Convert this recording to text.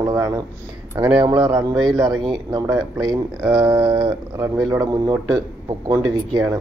എന്നുള്ളതാണ്. അങ്ങനെ നമ്മൾ റൺവേയിൽ ഇറങ്ങി നമ്മുടെ പ്ലെയിൻ റൺവേയിലൂടെ മുന്നോട്ട് പൊയ്ക്കൊണ്ടിരിക്കുകയാണ്.